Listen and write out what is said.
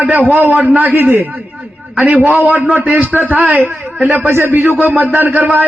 માટે 100 વોટ નાખી દે અને 100 વોટ નો ટેસ્ટ થાય એટલે પછી બીજું કોઈ મતદાન કરવા.